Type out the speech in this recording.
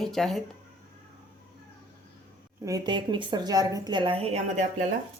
घ्यायचे आहेत. मी इथे एक मिक्सर जार घेतलेला आहे. यामध्ये आपल्याला